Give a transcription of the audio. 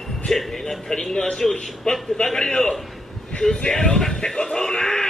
てめえが他人の足を引っ張ってばかりのクズ野郎だってことをな。